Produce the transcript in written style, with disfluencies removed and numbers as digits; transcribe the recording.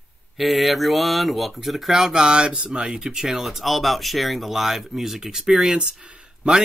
Hey everyone, welcome to the Crowd Vibes, my YouTube channel that's all about sharing the live music experience. My